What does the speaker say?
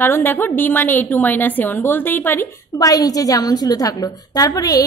কারণ দেখো ডি মানে a2 minus a1 বলতেই পারি, বাই নিচে যেমন ছিল থাকলো। তারপরে।